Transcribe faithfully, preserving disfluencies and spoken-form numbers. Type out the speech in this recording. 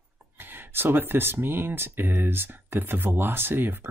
So what this means is that the velocity of